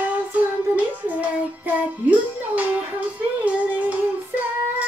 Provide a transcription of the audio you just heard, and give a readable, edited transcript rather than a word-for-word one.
Something is like that, you know I'm feeling inside.